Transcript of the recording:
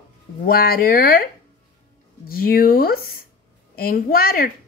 Water, juice, and water.